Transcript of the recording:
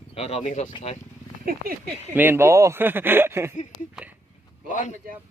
เอารอบนี้รอบสุดท้าย เมนบอ บอล